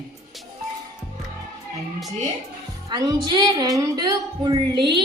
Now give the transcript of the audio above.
5 5 2 புள்ளி.